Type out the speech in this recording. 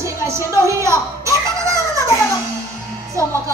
先落去哦。做么个？